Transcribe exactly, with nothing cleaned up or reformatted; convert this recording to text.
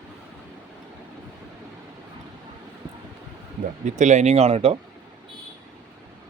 ഇതാ with lining ആണ് കേട്ടോ.